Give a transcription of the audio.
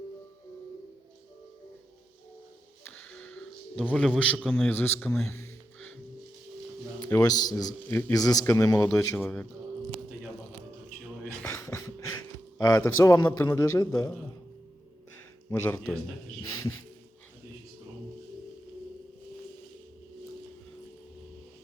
Доволі вишуканий, изысканный. Да. І ось изысканный молодой человек. Да, это я богатый человек. А это все вам принадлежит, да? Мы жартуем. Я так и жил. Это еще скромно.